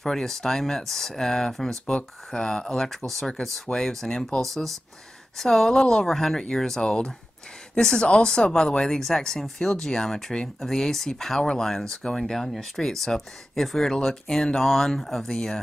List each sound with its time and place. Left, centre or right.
0.0 s speech: centre
15.3 s speech: centre